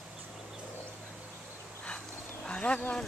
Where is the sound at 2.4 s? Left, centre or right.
Centre.